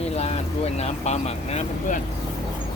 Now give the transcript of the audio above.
ราดด้วยน้ำปลาหมักนะเพื่อนๆ